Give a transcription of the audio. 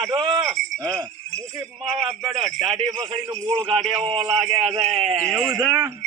આઢો. હા. મુખી મારા બેડો દાઢી પકડીનું મૂળ કાઢે એવો લાગે છે. એવું છે?